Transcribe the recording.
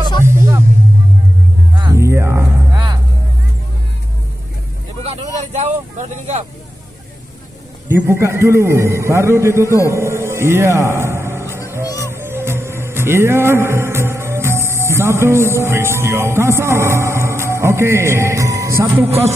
Iya. Nah. Dibuka dulu dari jauh, baru digenggam. Dibuka dulu, baru ditutup. Iya. Iya. 1-0. Oke. 1-0.